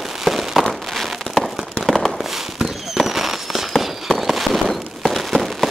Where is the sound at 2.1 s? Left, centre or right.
Centre.